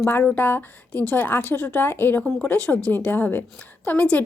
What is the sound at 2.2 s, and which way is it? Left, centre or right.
A woman's voice, centre.